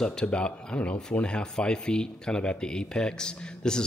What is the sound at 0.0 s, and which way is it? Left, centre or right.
Speech, centre.